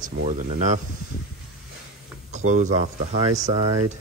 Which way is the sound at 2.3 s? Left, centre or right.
Right.